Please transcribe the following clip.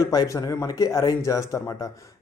Pipes అనేవి మనకి arrange చేస్తారన్నమాట.